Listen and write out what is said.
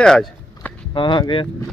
आज? हाँ, गया।